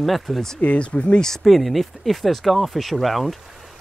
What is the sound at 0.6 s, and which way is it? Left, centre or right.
Speech, left.